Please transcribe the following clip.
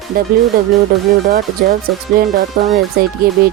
www.jobsexplained.com ವೆಬ್ಸೈಟ್ಗೆ ಭೇಟಿ.